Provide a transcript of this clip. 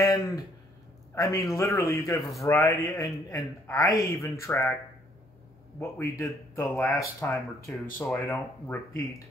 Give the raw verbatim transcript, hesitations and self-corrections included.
And I mean, literally, you could have a variety, and, and I even track what we did the last time or two so I don't repeat.